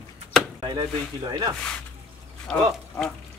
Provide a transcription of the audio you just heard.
भाइलाई 2 किलो होइन? हो।